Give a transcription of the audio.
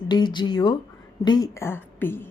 DGO DFP.